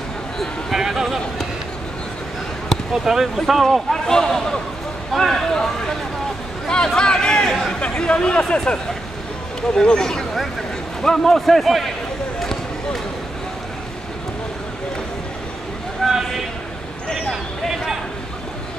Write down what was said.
Otra vez Gustavo. Mira, mira César. Vamos, vamos. Vamos, César.